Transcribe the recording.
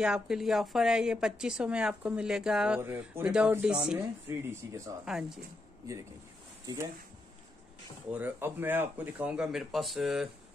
आपके लिए ऑफर है, ये 2500 में आपको मिलेगा और without DC, free DC के साथ। हाँ जी, ये देखें, ठीक है। और अब मैं आपको दिखाऊंगा, मेरे पास।